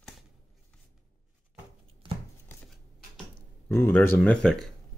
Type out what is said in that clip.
Ooh, there's a mythic.